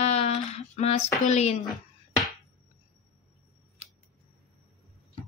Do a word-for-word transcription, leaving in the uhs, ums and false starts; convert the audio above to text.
Maskulin.